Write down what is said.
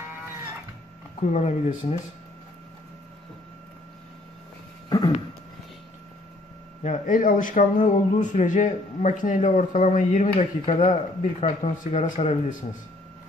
Kullanabilirsiniz. Yani el alışkanlığı olduğu sürece makineyle ortalama 20 dakikada bir karton sigara sarabilirsiniz.